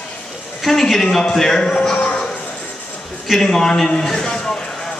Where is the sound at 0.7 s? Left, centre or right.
Centre.